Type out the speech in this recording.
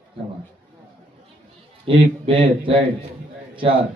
1, 2, 3, 4.